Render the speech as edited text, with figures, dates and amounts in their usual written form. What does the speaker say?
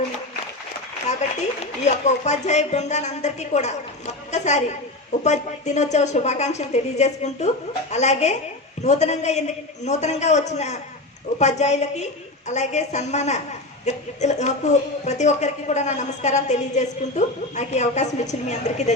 కాబట్టి ఈ యొక్క ఉపాధ్యాయ బృందాన్ని అందరికీ కూడా ఒక్కసారి ఉపాధ్యాయ దినోత్సవ శుభాకాంక్షలు తెలియజేసుకుంటూ, అలాగే నూతనంగా వచ్చిన ఉపాధ్యాయులకి అలాగే సన్మాన ప్రతి ఒక్కరికి కూడా నా నమస్కారాలు తెలియజేసుకుంటూ నాకు ఈ అవకాశం ఇచ్చిన మీ అందరికీ.